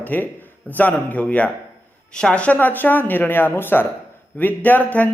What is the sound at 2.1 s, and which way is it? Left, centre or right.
Speech, centre.